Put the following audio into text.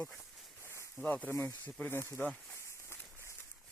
Завтра ми ще прийдемо сюди.